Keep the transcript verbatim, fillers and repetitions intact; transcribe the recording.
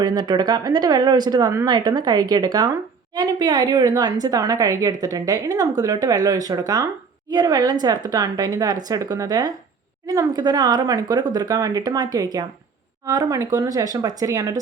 ഉഴുന്നിട്ട് കൊടുക്കാം. എന്നിട്ട് വെള്ളം ഒഴിച്ചിട്ട് നന്നായിട്ടൊന്ന് കഴുകിയെടുക്കാം. ഞാനിപ്പോൾ ഈ അരി ഉഴുന്നു അഞ്ച് തവണ കഴുകിയെടുത്തിട്ടുണ്ട്. ഇനി നമുക്കിതിലോട്ട് വെള്ളം ഒഴിച്ചു കൊടുക്കാം. ഈ ഒരു വെള്ളം ചേർത്തിട്ടാണ് കേട്ടോ ഇനി ഇത് അരച്ചെടുക്കുന്നത്. ഇനി നമുക്കിതൊരു ആറ് മണിക്കൂർ കുതിർക്കാൻ വേണ്ടിയിട്ട് മാറ്റി വയ്ക്കാം. ആറ് മണിക്കൂറിന് ശേഷം പച്ചരി ഞാനൊരു